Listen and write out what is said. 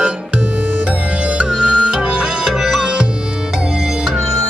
(no speech)